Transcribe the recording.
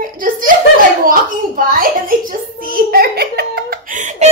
Just like walking by and they just see her.